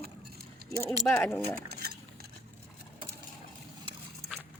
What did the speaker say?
Yung iba, ano na.